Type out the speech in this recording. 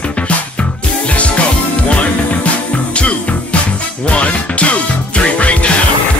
Let's go. 1, 2, 1, 2, 3, break down.